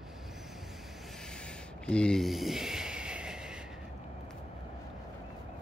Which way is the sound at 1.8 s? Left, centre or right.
Centre.